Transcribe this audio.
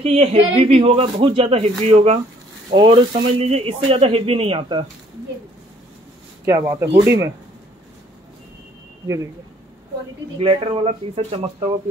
ये हेवी भी होगा, बहुत ज़्यादा हेवी होगा, और समझ लीजिए इससे ज़्यादा हेवी नहीं आता। क्या बात है, हुडी में ये देखिए ग्लिटर वाला पीस है, चमकता हुआ पीस।